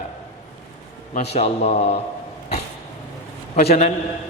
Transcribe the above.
มาชาอัลลอฮ์ เพราะฉะนั้น